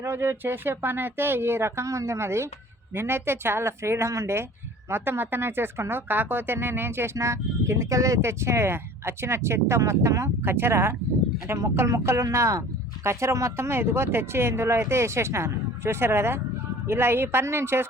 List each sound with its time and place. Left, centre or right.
0.0 s a woman's voice: right